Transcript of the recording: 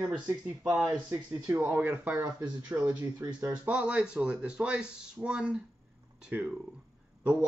Number 65, 62. All we got to fire off is a trilogy 3-star spotlight. So we'll hit this twice. 1, 2. The